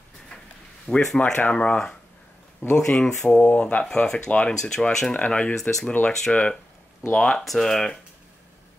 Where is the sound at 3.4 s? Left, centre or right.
Left; by 8.0 s centre.